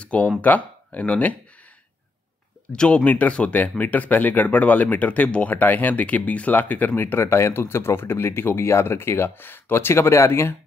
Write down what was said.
Discom का इन्होंने जो मीटर्स होते हैं, मीटर्स पहले गड़बड़ वाले मीटर थे वो हटाए हैं। देखिए 20 लाख अगर मीटर हटाए हैं तो उनसे प्रॉफिटेबिलिटी होगी, याद रखिएगा। तो अच्छी खबरें आ रही हैं।